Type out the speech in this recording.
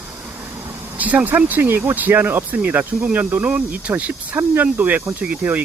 지상 3층이고 지하는 없습니다. 준공연도는 2013년도에 건축이 되어